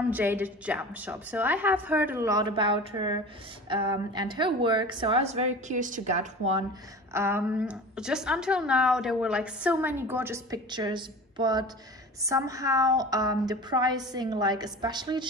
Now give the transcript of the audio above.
Jaded Gemshop. So I have heard a lot about her and her work, so I was very curious to get one. Just until now there were like so many gorgeous pictures, but somehow the pricing, like especially